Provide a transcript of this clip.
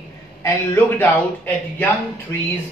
and looked out at young trees.